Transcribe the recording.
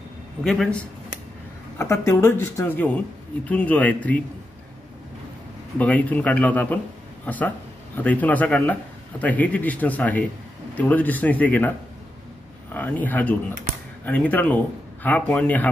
Okay friends, आता तेवढंच distance घेऊन इथून जो आहे 3, बघा इथून काढला होता आपण असा, आता इथून असा काढला. आता हे जे डिस्टन्स आहे तेवढंच डिस्टन्स इथे घेणार आणि हा जोडणार. आणि मित्रांनो, हा पॉईंट हा.